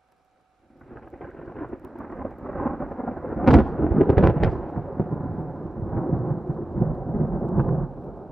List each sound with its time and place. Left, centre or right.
1.2 s thunder: centre